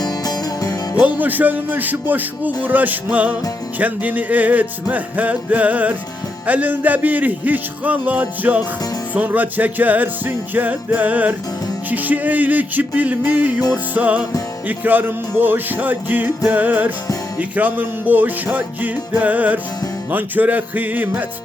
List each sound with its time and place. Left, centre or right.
0.0 s music: left
1.0 s music: right